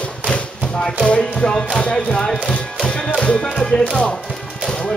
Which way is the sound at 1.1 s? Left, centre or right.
Centre.